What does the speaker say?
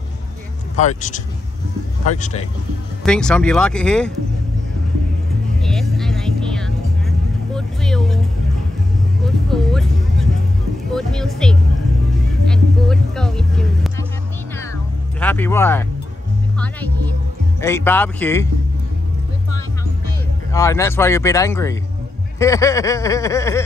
Poached. Poached egg. Think some, do you like it here? Yes, I like here. Good view, good food, good music, and good girl with you. I'm happy now. You happy? Why? Because I eat. Eat barbecue? Before I hungry. Oh, and that's why you're a bit angry.